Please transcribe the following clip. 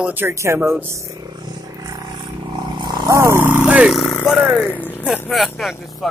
Military camos. Oh, hey, buddy! Just